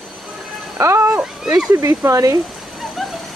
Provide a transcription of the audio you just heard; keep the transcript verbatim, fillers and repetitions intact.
Oh, this should be funny.